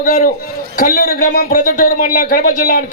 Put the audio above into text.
గారు, కల్లూరు గ్రామం, ప్రొద్దుటూరు మండలం, కడప జిల్లా.